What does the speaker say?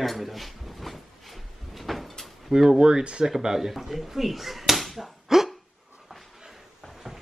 We were worried sick about you. Please. Stop.